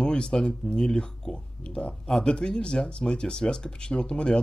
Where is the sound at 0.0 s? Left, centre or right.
Left.